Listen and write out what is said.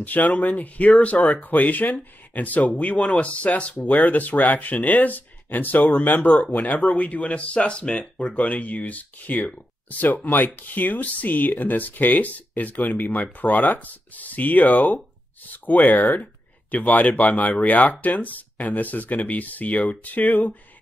Gentlemen, here's our equation. And so we want to assess where this reaction is. And so remember, whenever we do an assessment, we're going to use Q. So my QC in this case is going to be my products, CO squared, divided by my reactants, and this is going to be CO2.